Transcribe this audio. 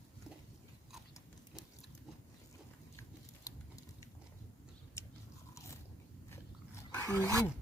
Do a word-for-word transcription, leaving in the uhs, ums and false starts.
อืม